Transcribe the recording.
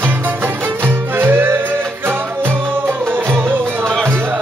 Με κομμάτια.